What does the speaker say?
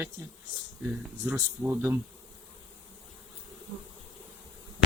З розплодом.